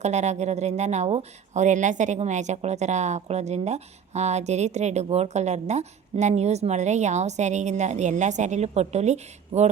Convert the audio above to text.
Colour ಆಗಿರೋದ್ರಿಂದ ನಾವು ಅವರೆಲ್ಲ ಸ್ಯಾರಿಗೂ ಮ್ಯಾಚ್ ಹಾಕೊಳ್ಳೋ ಥರ ಹಾಕೊಳ್ಳೋದ್ರಿಂದ ಆ ಜರಿ ಥ್ರೆಡ್ ಗೋಲ್ಡ್ ಕಲರ್ನ ನಾನು ಯೂಸ್ ಮಾಡಿದ್ರೆ ಯಾವ ಸ್ಯಾರಿಗಿಲ್ಲ, ಎಲ್ಲ ಸ್ಯಾರಿಲೂ ಪಟ್ಟುಲಿ ಗೋಲ್ಡ್.